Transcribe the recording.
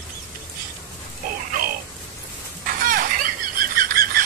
Oh no!